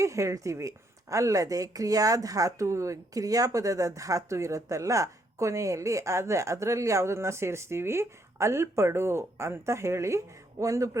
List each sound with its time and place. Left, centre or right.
0.0 s speech: right